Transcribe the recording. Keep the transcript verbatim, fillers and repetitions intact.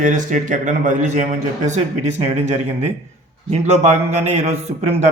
వేరే స్టేట్కి ఎక్కడైనా బదిలీ చేయమని చెప్పేసి పిటిషన్ వేయడం జరిగింది. దీంట్లో భాగంగానే ఈరోజు సుప్రీం.